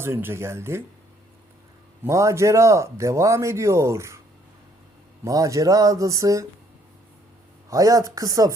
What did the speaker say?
Önce geldi. Macera devam ediyor. Macera Adası Hayat Kısa.